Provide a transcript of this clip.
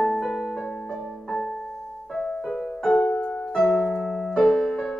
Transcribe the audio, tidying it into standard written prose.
(no speech)